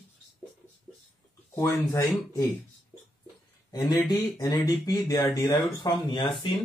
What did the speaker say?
Coenzyme A. NAD, NADP, they are derived from niacin.